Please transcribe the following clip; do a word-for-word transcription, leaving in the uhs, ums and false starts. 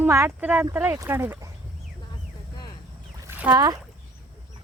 ಮಾಡ್ತೀರಾ ಅಂತೆಲ್ಲ ಇಟ್ಕೊಂಡಿದ್ದೆ. ಹಾಂ.